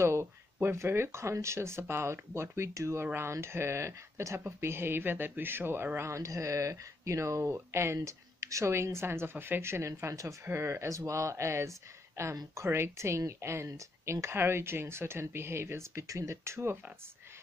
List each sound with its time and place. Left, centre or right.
0.0 s speech: right